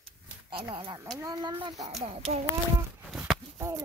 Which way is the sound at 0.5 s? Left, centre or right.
Right.